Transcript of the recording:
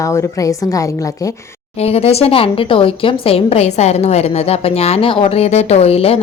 ആ ഒരു പ്രൈസും കാര്യങ്ങളൊക്കെ. ഏകദേശം രണ്ട് ടോയ്ക്കും സെയിം പ്രൈസ് ആയിരുന്നു വരുന്നത്. അപ്പം ഞാൻ ഓർഡർ ചെയ്ത ടോയിൽ